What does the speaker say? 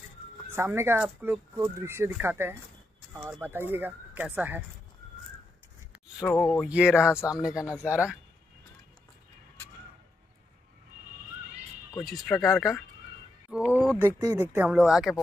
सामने का आप लोग को दृश्य दिखाते हैं और बताइएगा कैसा है। ये रहा सामने का नज़ारा, कुछ इस प्रकार का। तो देखते ही देखते हम लोग आके।